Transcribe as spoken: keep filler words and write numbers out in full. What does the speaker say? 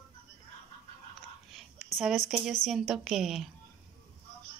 Sabes que yo siento que.